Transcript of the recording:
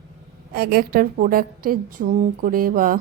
এক একটার প্রোডাক্টে জুম করে বা।